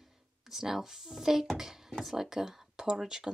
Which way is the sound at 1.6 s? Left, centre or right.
Centre.